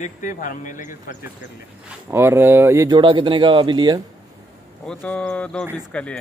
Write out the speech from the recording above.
देखते ही फार्म में लेके परचेज कर लिया। और ये जोड़ा कितने का अभी लिया? वो तो 2.20 का लिया।